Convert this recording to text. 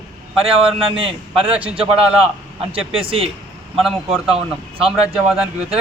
పర్యావరణాన్ని పరిరక్షించబడాలా అని చెప్పేసి మనము కోరుతా ఉన్నాం. సామ్రాజ్యవాదానికి వ్యతిరేక.